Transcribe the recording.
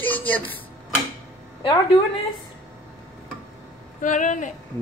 Genius. Y'all doing this? Am I doing it?